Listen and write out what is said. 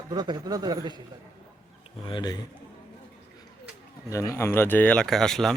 দূরে থেকে বেশি। এটাই। আমরা যে এলাকায় আসলাম।